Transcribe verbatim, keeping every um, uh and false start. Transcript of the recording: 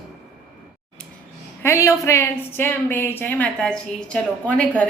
Hello friends, જય અંબે, જય માતાજી. ચલો, કોને ઘરે?